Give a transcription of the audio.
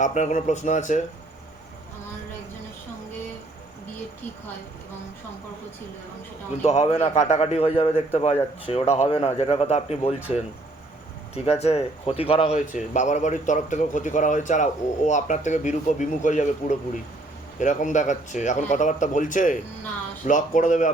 আপনার কোনো প্রশ্ন আছে? আমার একজনের সঙ্গে বিয়ে ঠিক হয় এবং সম্পর্ক ছিল এবং সেটা কিন্তু হবে না, কাটাকাটি হয়ে যাবে দেখতে পাওয়া যাচ্ছে, ওটা হবে না যেটার কথা আপনি বলছেন, ঠিক আছে? ক্ষতি করা হয়েছে, বাবার বাড়ির তরফ থেকেও ক্ষতি করা হয়েছে, আর ও আপনার থেকে বিরূপ ও বিমুখ হয়ে যাবে পুরোপুরি, এরকম দেখাচ্ছে। এখন কথাবার্তা বলছে? না। ব্লক করে দেবে।